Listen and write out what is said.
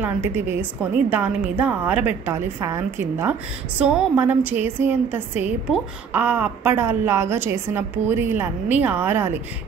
లాంటిది వేసుకొని దాని మీద ఆరబెట్టాలి ఫ్యాన్ కింద. సో మనం చేసేంతసేపు ఆ అప్పడాల్లాగా చేసిన పూరీలన్నీ ఆరాలి.